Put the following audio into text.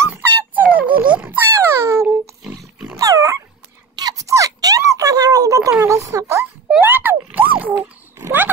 Sachini Didi channel. তো আজকে আমি কথা বলবো তোমাদের সাথে, নট দিদি, নট.